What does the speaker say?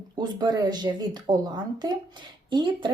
Узбережжя від Оланти і